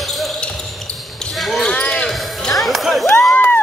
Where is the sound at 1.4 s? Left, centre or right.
Centre.